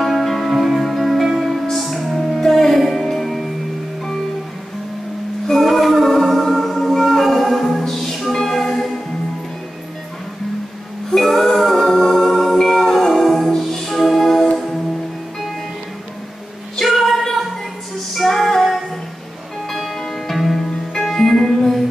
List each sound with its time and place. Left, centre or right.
0.0 s music: centre
5.5 s music: centre
11.1 s music: centre
16.7 s music: centre